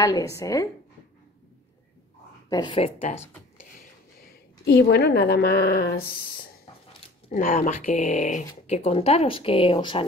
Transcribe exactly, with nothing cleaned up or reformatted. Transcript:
¿Eh? Perfectas. Y bueno, nada más, nada más que, que contaros que os animo.